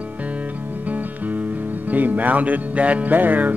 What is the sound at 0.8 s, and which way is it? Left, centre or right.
Music, right.